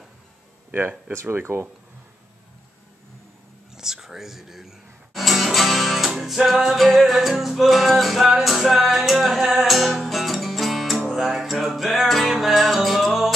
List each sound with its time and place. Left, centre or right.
1.2 s speech: right
3.7 s speech: centre
8.3 s music: centre